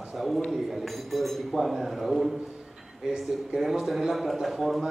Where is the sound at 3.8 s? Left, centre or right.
Centre.